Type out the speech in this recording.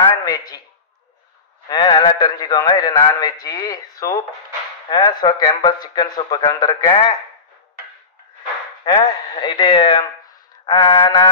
Nonveg நல்லா தெரிஞ்சுக்கோங்க, இது non veg soup. So Campbell chicken soup கலந்துருக்கேன். இது நான்.